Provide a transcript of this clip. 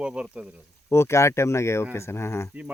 ಹೂವು ಬರ್ತದ್ರಿ ಅದು. ಓಕೆ, ಆ ಟೈಮ್ನಾಗೆ. ಓಕೆ ಸರ್, ಹಾಂ ಹಾಂ. ಈ.